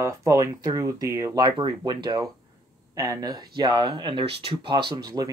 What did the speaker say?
falling through the library window. And yeah, and there's two possums living.